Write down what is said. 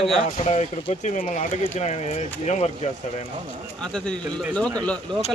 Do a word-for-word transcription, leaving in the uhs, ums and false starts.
అక్కడ ఇక్కడికి వచ్చి మిమ్మల్ని అడ్డగించిన ఆయన ఏ- ఏం వర్క్ చేస్తాడు ఆయన? అతని లోకల్ లోకల్.